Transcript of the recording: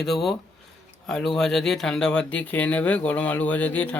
দেবো আলু ভাজা দিয়ে, ঠান্ডা ভাত দিয়ে খেয়ে নেবে, গরম আলু ভাজা দিয়ে।